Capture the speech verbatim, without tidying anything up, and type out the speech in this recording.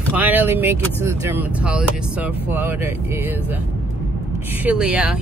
Finally make it to the dermatologist. So Florida is chilly out.